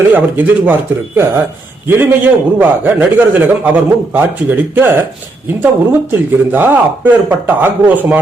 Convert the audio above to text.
அவர் எதிர்பார்த்திருக்க, எளிமையே உருவாக நடிகர் திலகம் அவர் முன் காட்சியளிக்க, இந்த உருவத்தில் இருந்தா அப்பேற்பட்ட ஆக்ரோஷமான.